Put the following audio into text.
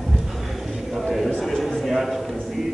Ok, eu sei mesmo desenhar.